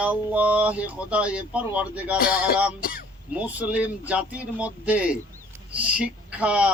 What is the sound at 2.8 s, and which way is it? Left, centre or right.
Throat clearing, left.